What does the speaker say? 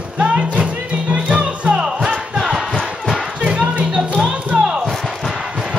来，举起你的右手，安打；举高你的左手。